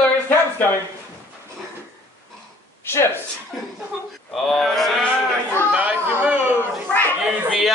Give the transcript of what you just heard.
Captain's coming. Ships. Oh, see? Now if you moved, you'd be